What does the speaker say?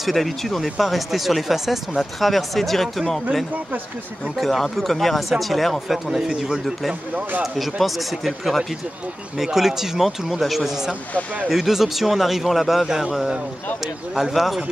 Fait d'habitude, on n'est pas resté sur les faces est, on a traversé directement en plaine. Donc un peu comme hier à Saint-Hilaire, en fait, on a fait du vol de plaine. Et je pense que c'était le plus rapide. Mais collectivement, tout le monde a choisi ça. Il y a eu deux options en arrivant là-bas vers Allevard, un